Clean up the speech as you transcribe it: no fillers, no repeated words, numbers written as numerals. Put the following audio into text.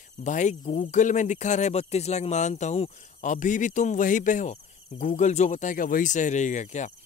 भाई गूगल में दिखा रहा है 32 लाख, मानता हूँ, अभी भी तुम वहीं पे हो। गूगल जो बताएगा वही सही रहेगा क्या?